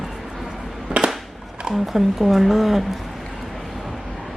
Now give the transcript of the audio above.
บางคนกลัวเลือด